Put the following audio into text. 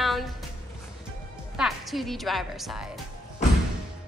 Back to the driver's side.